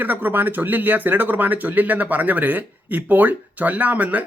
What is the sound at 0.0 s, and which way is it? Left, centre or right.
Speech, right.